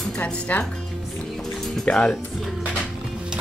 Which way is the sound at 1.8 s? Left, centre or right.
Centre.